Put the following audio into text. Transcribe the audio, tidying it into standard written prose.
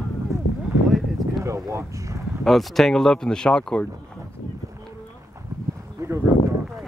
It's kind of watch. Oh, it's tangled up in the shock cord. Let me go grab John.